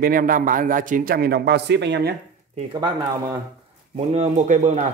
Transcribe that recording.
Bên em đang bán giá 900.000 đồng bao ship anh em nhé. Thì các bác nào mà muốn mua cây bơm nào.